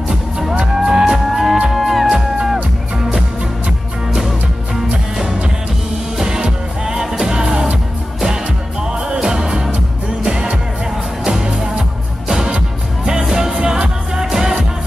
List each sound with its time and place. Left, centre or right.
0.1 s music: centre
1.7 s music: centre
4.7 s music: centre
9.2 s music: right
12.3 s music: centre
13.6 s music: right